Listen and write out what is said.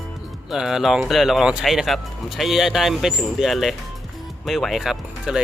ลองก็เลยลองใช้นะครับ ผมใช้ได้ไม่ถึงเดือนเลย ไม่ไหวครับก็เลย